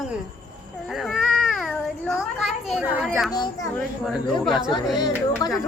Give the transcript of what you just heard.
লোক আছে, লোক আছে, ধরে নিয়ে যাবে।